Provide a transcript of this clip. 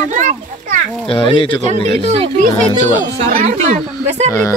Ya, ini cukup nih kayaknya. Nah, coba. Besar itu. Besar itu.